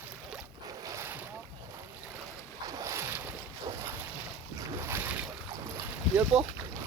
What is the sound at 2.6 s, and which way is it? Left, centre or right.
Boat, right.